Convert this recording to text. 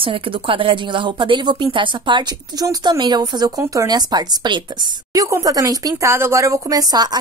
Sendo aqui do quadradinho da roupa dele, vou pintar essa parte, junto também já vou fazer o contorno e as partes pretas. Fio completamente pintado, agora eu vou começar a